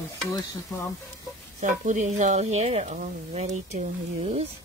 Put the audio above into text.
It's delicious, Mom. So I put these all here. They're all ready to use.